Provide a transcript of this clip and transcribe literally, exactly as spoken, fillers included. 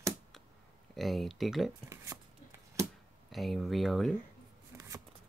A Diglett, a Riolu.